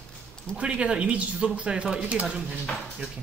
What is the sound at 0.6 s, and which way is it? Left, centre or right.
Speech, centre.